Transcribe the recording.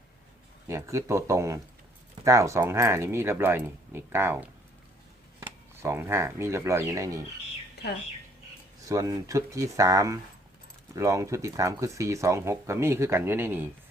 เนี่ยคือตัวตรง 925 นี่มีเรียบร้อยนี่ 925 มีเรียบร้อยอยู่ในนี้ ค่ะ ส่วนชุดที่ 3 รองชุดที่ 3 คือ 426 ก็มีคือกันอยู่ในนี้